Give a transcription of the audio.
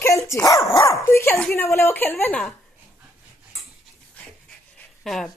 খেলছে, তুই খেলবি না বলে ও খেলবে না। হ্যাঁ।